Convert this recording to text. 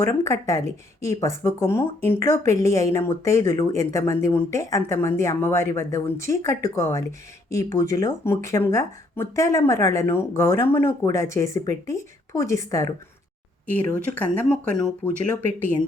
కట్టాలి. ఈ పసుపు కొమ్ము ఇంట్లో పెళ్ళి అయిన ముత్తైదులు ఎంతమంది ఉంటే అంతమంది అమ్మవారి వద్ద ఉంచి కట్టుకోవాలి. ఈ పూజలో ముఖ్యంగా ముత్యాలమ్మ రాళ్లను గౌరమ్మను కూడా చేసి పెట్టి పూజిస్తారు. ఈరోజు కంద మొక్కను పూజలో పెట్టి.